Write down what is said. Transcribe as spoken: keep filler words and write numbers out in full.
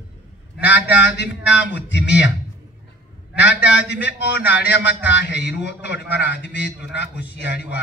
Na ndathime ya mũtimia, na ndathime ona arĩa mataheirwo tondũ nĩ marathimĩtwo na ũciari wa.